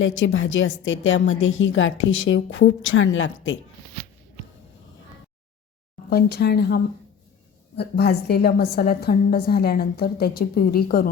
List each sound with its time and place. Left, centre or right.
0.0 s a woman's voice: left
6.1 s a woman's voice: left